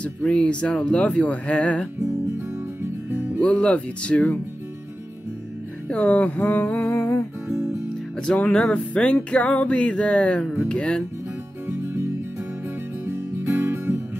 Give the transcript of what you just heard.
A breeze that'll love your hair, will love you too. Oh, I don't ever think I'll be there again.